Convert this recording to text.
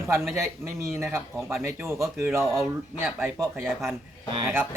พันธุ์ไม่ใช่ไม่มีนะครับของป่านแม่โจ้ก็คือเราเอาเนี่ยไปเพาะขยายพันธุ์นะครับ